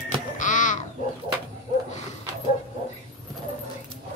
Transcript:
Ow.